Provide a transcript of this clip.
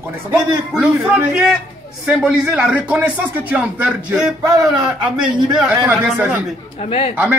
Donc, l'offrande vient symboliser la reconnaissance que tu as envers Dieu. Est-ce qu'on a bien saisi? Amen. Amen.